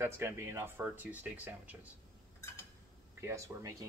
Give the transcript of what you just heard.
That's going to be enough for 2 steak sandwiches. P.S. We're making